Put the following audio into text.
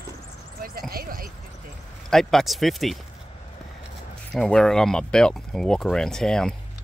What is it, 8 or 8.50? $8.50. I'm gonna wear it on my belt and walk around town.